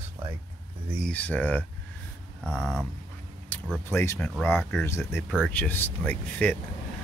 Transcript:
Like these replacement rockers that they purchased, like fit.